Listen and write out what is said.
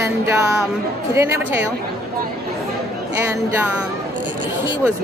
And he didn't have a tail. And he was